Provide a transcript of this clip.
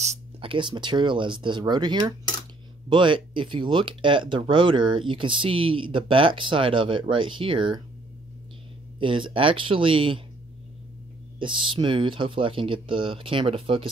I guess, material as this rotor here. But if you look at the rotor, you can see the back side of it right here is actually smooth. Hopefully I can get the camera to focus.